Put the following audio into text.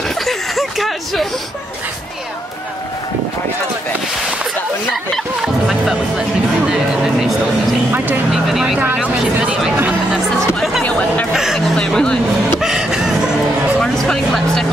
Casual. My foot was literally going there and then they stopped eating. I don't leave videoing right now. She's videoing. Look at this. This is what I deal with every single day of my life. So I'm just putting lipstick.